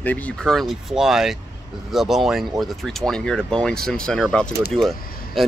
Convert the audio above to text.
Maybe you currently fly the Boeing or the 320. I'm here at a Boeing Simcenter about to go do a